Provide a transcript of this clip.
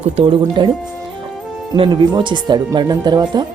తోడుగుంటాడు, నన్ను విమోచిస్తాడు. మరణం తర్వాత.